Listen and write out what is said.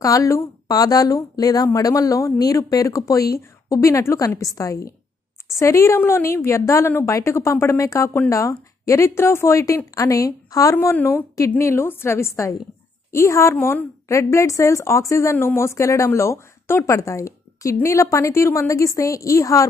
కాళ్ళు, పాదాలు లేదా మడమల్లో నీరు పేరుకుపోయి ఉబ్బినట్లు కనిపిస్తాయి. శరీరంలోని వ్యర్థాలను బయటకు పంపడమే కాకుండా ఎరిథ్రోపోయిటిన్ అనే హార్మోన్ను కిడ్నీలు స్రవిస్తాయి. ఈ hormone red blood cells ఆక్సిజన్ను మోసుకెళ్లడంలో తోడ్పడతాయి. కిడ్నీల పనితీరు మందగిస్తే ఈ